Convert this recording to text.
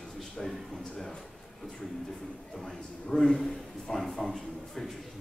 Which David pointed out. Put three different domains in the room, you find a function and a feature.